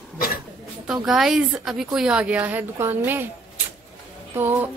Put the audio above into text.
तो गाइज अभी कोई आ गया है दुकान में, तो।